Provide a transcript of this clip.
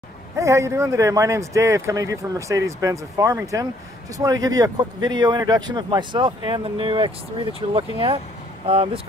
Hey, how you doing today? My name's Dave, coming to you from Mercedes-Benz of Farmington. Just wanted to give you a quick video introduction of myself and the new X3 that you're looking at. This